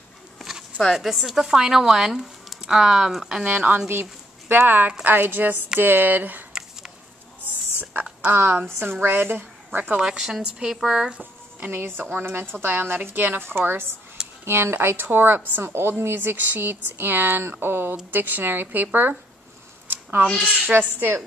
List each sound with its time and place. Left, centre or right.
0.4 s a sound: centre
0.9 s speech: centre
3.4 s a woman's voice: right
3.9 s a woman's voice: right
7.8 s a sound: right
8.3 s a woman's voice: right
9.9 s speech: centre
12.0 s a woman's voice: right
19.9 s a sound: right
20.6 s a woman's voice: right